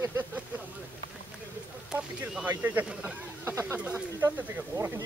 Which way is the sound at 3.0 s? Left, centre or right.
Right.